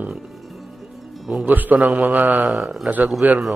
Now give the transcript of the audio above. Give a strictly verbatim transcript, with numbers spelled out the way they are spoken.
Kung gusto ng mga nasa gobyerno,